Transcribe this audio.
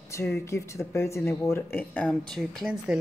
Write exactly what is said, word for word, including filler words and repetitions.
to give to the birds in their water, um, to cleanse their